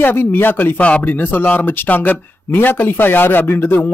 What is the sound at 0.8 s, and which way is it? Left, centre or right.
Speech, left.